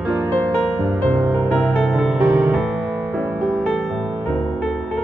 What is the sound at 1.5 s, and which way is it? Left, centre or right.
Music, centre.